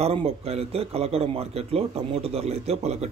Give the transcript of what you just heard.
ప్రారంభకాయలు అయితే కలకడ మార్కెట్లో టమోటా ధరలు అయితే.